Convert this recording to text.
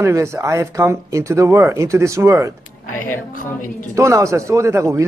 위해서 I have come into the world, into this world. I have come into 또 나와서 so that하고 will.